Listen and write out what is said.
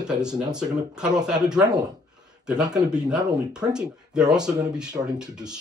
The Fed has announced they're going to cut off that adrenaline. They're not going to be not only printing, they're also going to be starting to